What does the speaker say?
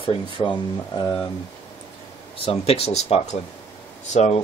Suffering from some pixel sparkling. So